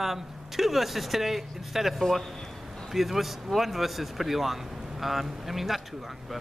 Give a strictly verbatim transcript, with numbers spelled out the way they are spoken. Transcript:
Um, two verses today instead of four, because one verse is pretty long. Um, I mean, not too long, but.